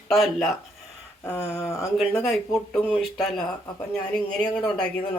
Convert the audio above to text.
ഇഷ്ടമല്ല. അങ്കിളിന് കയ്പൊട്ടും ഇഷ്ടമല്ല. അപ്പം ഞാൻ ഇങ്ങനെ അങ്ങോട്ട് ഉണ്ടാക്കിയതാണ്.